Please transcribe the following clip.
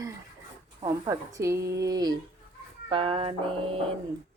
หอมผักชี ปลานิล